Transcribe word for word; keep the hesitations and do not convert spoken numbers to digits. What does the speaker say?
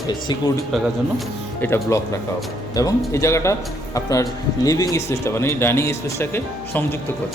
Security রাখার জন্য এটা ব্লক রাখা হবে এবং এই জায়গাটা আপনার লিভিং স্পেসটা, মানে ডাইনিং স্পেসটাকে সংযুক্ত করবে।